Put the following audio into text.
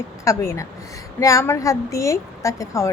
খাবেই না, মানে আমার হাত দিয়েই তাকে খাওয়ার।